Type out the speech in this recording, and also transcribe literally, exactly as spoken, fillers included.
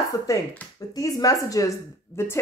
That's the thing. With these messages, the